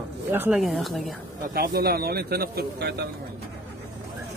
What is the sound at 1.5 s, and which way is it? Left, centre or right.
Speech, right.